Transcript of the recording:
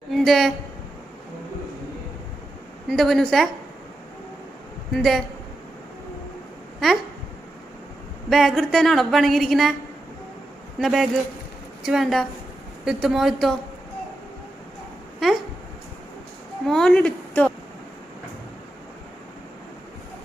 എന്തേ? എന്താ പൊന്നൂസേ? എന്തേ? ഏ, ബാഗ് എടുത്താനാണോ പണങ്ങിയിരിക്കണേ? എന്നാ ബാഗ് ഇച്ച് വേണ്ട, എടുത്തോ മോനെടുത്തോ. ഏ, മോനെടുത്തോ.